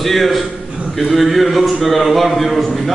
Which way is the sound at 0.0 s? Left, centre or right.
Centre.